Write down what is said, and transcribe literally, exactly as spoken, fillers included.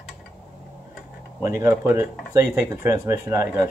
When you're gonna put it, say you take the transmission out, you're gonna